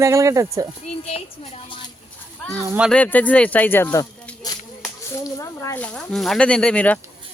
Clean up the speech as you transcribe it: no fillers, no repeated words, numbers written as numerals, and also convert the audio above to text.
తగలగట్టచ్చు. మళ్ళీ రేపు తెచ్చి ట్రై చేద్దాం. అంటే తింటే మీరు.